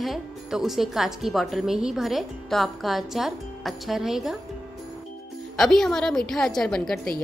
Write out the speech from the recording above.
है तो उसे कांच की बॉटल में ही भरे तो आपका अचार अच्छा रहेगा। अभी हमारा मीठा अचार बनकर तैयार।